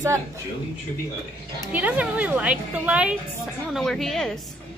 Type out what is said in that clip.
Up? Joey Tribbiani. He doesn't really like the lights. I don't know where he is.